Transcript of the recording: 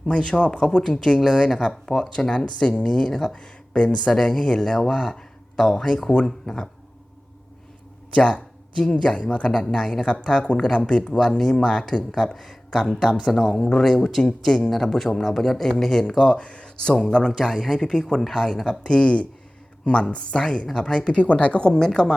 ไม่ชอบ เขาพูดจริงๆเลยนะครับ เพราะฉะนั้นสิ่งนี้นะครับ เป็นแสดงให้เห็นแล้วว่าต่อให้คุณนะครับ จะยิ่งใหญ่มาขนาดไหนนะครับ ถ้าคุณกระทำผิดวันนี้มาถึงครับ กรรมตามสนองเร็วจริงๆนะท่านผู้ชมนะ บ่าวยอดเองได้เห็นก็ส่งกำลังใจให้พี่ๆคนไทยนะครับ ที่หมั่นไส้นะครับ ให้พี่ๆคนไทยก็คอมเมนต์เข้ามา